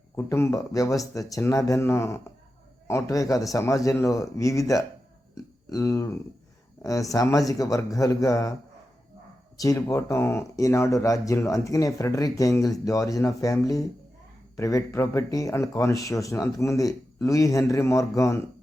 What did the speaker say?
కుటుంబ వ్యవస్థ చిన్నాభిన్నం అవటమే కాదు, సమాజంలో వివిధ సామాజిక వర్గాలుగా చీలిపోవటం ఈనాడు రాజ్యంలో. అందుకనే Frederick Engels, The Origin of Family, Private Property and Constitution. అంతకుముందు లూయి హెన్రీ మోర్గాన్.